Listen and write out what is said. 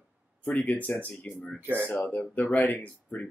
Pretty good sense of humor. Okay. So the writing is pretty